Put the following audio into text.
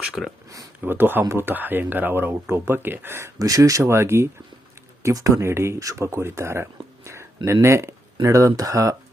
ವೀಕ್ಷಕರೇ, ಇವತ್ತು ಅಮೃತ ಅಯ್ಯಂಗಾರ್ ಅವರ ಹುಟ್ಟುಹಬ್ಬಕ್ಕೆ ವಿಶೇಷವಾಗಿ ಗಿಫ್ಟ್ ನೀಡಿ ಶುಭ ಕೋರಿದ್ದಾರೆ. ನಿನ್ನೆ ನಡೆದಂತಹ.